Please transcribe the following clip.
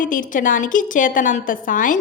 తీర్చడానికి చేతనంత సాయం.